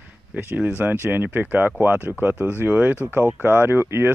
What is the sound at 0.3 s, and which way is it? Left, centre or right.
Speech, right.